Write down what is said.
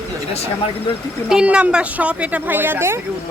এটা শ্যামার কিন্তু 3 number shop এটা ভাইয়াদের।